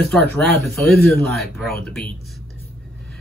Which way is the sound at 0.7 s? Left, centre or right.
Centre.